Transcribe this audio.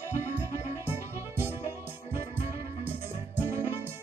(no speech)